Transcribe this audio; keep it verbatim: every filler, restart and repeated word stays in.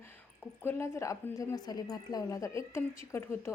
कुकरला जर आपण जर मसाले भात लावला तर एकदम चिकट होतो.